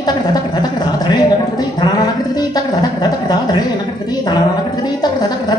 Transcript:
तकड़ तकड़ तकड़ धड़े नकड़ धड़ा नकड़ तकड़ तकड़ तकड़ धड़े नकड़ धड़ा नकड़ तकड़ तकड़।